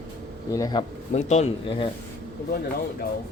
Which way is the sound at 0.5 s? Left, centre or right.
Centre.